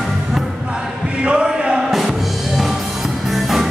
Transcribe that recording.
Like Peoria.